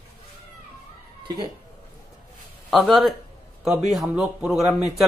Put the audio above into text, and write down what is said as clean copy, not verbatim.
ठीक है। अगर कभी हम लोग प्रोग्राम में चल।